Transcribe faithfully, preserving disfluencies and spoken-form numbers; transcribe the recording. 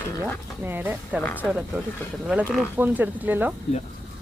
ചെയ്യുക. നേരെ തിളച്ച വെള്ളത്തിലോട്ട് ഇട്ടിട്ടുണ്ട്. വെള്ളത്തിൽ ഉപ്പൊന്നും ചേർത്തിട്ടില്ലല്ലോ? ഇല്ല.